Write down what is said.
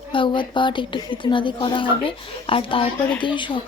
ভগবত পাঠ, একটু কীর্তনাদি করা হবে। আর তারপরের দিন।